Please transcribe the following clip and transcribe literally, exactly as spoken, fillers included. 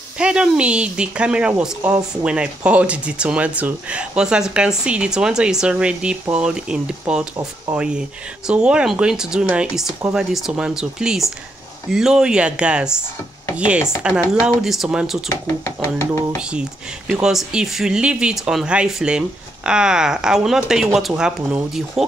Pardon me, the camera was off when I poured the tomato, but as you can see, the tomato is already poured in the pot of oil. So what I'm going to do now is to cover this tomato. Please lower your gas, yes, and allow this tomato to cook on low heat, because if you leave it on high flame, ah, I will not tell you what will happen. Oh, the whole